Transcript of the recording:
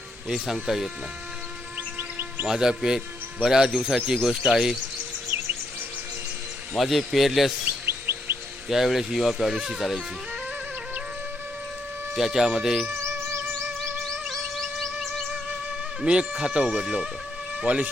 हे सांगता येत नाही. माझा बऱ्याच दिवसाची गोष्ट आहे. माझे पेरलेस त्यावेळेस युवा पॉलिसी चालायची. त्याच्यामध्ये मी एक खातं उघडलं होतं पॉलिसी.